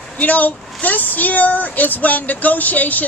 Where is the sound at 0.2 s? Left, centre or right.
Left.